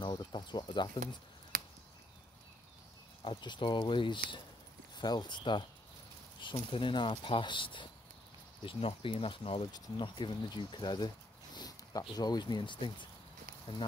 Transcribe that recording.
Know that that's what had happened. I've just always felt that something in our past is not being acknowledged, not given the due credit. That was always my instinct. And